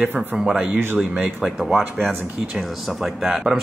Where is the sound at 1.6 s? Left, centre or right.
Centre.